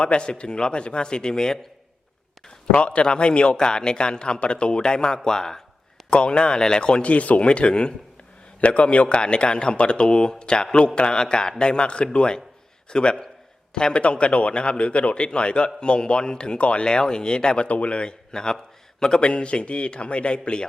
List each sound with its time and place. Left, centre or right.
0.0 s speech: left
2.7 s speech: left
6.1 s speech: left
7.1 s speech: left
17.7 s a man's voice: left